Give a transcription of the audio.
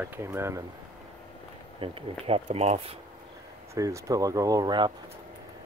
I came in and capped them off. So you just put like a little wrap.